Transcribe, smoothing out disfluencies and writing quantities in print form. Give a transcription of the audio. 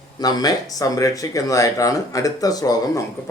നമ്മെ സംരക്ഷിക്കുന്നതായിട്ടാണ് അടുത്ത ശ്ലോകം നമുക്ക്.